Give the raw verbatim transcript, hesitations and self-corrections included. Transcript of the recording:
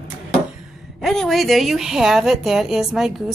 Anyway, there you have it. That is my goose.